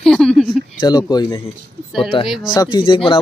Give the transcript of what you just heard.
चलो कोई नहीं, होता है सब चीज़ एक बराबर।